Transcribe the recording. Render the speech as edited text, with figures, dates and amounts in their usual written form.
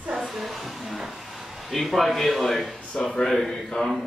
Sounds good. Yeah. You can probably get like stuff ready. You come.